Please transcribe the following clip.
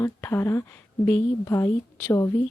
18, 20, 22, 24।